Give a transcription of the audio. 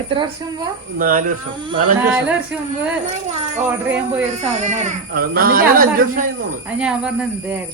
എത്ര വർഷം മുമ്പ്? 4 വർഷം, 4-5 4 വർഷം മുമ്പ് ഓർഡർ ചെയ്യാൻ പോയൊരു സാധനമായിരുന്നു. അത് 4-5 വർഷമായിരുന്നു. അത് ഞാൻ പറഞ്ഞ എന്തായിരുന്നു?